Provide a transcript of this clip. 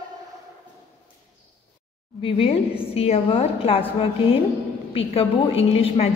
We will see our classwork in Peekaboo English.